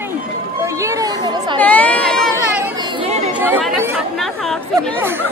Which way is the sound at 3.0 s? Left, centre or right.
Right.